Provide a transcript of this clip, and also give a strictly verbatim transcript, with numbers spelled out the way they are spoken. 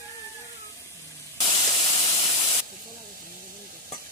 (no speech)